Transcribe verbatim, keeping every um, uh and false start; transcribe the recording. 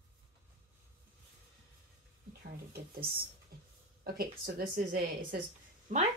I'm trying to get this. Okay, so this is a, it says, my